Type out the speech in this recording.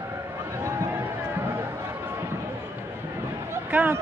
Quand